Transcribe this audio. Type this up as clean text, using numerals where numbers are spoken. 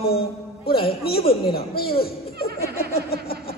หมู่ ผู้ใด มีบึงนี่เหรอ ไม่อยู่